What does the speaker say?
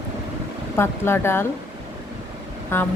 পাতলা ডাল, আম।